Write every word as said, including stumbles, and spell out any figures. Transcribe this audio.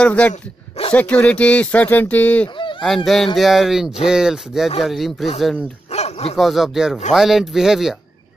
That security, certainty, and then they are in jails, they are, they are imprisoned because of their violent behavior.